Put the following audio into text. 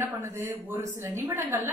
என்ன பண்ணுது, ஒரு சில நிமிடங்கள்ல.